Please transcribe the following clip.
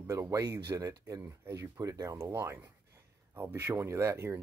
Bit of waves in it, and as you put it down the line. I'll be showing you that here in